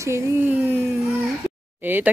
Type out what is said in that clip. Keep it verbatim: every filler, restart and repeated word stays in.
Chérie. Eh.